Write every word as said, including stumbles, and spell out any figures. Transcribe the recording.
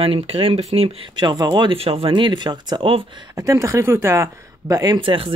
עם קרם בפנים, אפשר ורוד, אפשר וניל, אפשר צהוב. אתם תחליטו את ה... באמצע איך זה.